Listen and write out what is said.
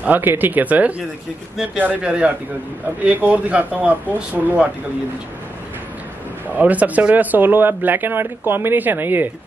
Okay ठीक है sir. ये देखिए कितने प्यारे प्यारे आर्टिकल जी। अब एक और दिखाता हूँ आपको सोलो आर्टिकल, ये लीजिए। और सबसे बड़ा सोलो है, black and white का कॉम्बिनेशन है ये।